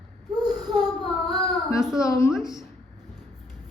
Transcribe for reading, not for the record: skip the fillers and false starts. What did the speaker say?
Nasıl olmuş?